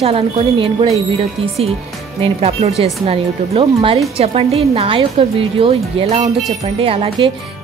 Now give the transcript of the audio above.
చూపించాలనుకొని నేను కూడా ఈ వీడియో తీసి నేను ఇప్పుడు అప్లోడ్ చేస్తున్నాను యూట్యూబ్లో. మరి చెప్పండి నా యొక్క వీడియో ఎలా ఉందో చెప్పండి. అలాగే.